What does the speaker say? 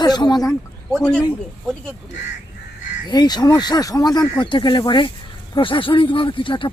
সমাধান করলেই ওদিকে ঘুরে। এই সমস্যার সমাধান করতে গেলে পরে প্রশাসনিকভাবে কিছু একটা।